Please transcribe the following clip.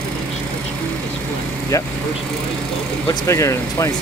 Yep. Looks bigger than 20.